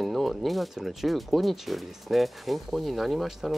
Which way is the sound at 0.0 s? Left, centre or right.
Centre.